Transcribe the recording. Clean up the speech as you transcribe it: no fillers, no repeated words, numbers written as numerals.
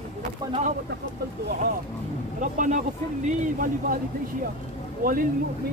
ربنا وتقبل دعاء. ربنا اغفر لي ولوالدي وللمؤمنين.